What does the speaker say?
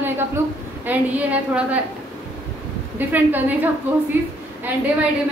Makeup look and ये है थोड़ा सा डिफरेंट करने का कोशिश। And day by day.